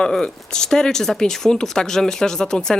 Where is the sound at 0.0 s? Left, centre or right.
Centre.